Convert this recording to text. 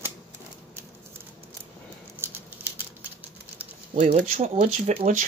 Wait, which